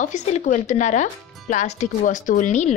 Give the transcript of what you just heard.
ఆఫీసులకు వెళ్తున్నారా? ప్లాస్టిక్ వస్తువుల్ని.